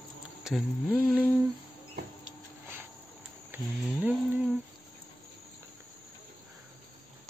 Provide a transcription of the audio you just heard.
Ding, ding, ding. Ding, ding, ding.